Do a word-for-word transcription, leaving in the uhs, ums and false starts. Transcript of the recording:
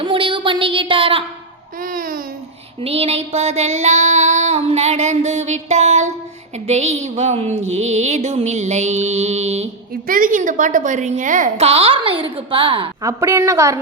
முடிவு பண்ணிக்கிட்டாராம். ம். நினைப்பதெல்லாம் நடந்து விட்டால் தெய்வம் ஏதுமில்லை. இப்போ எதுக்கு இந்த பாட்டை பாடுறீங்க? காரணம் இருக்குப்பா. அப்படி என்ன காரணம்?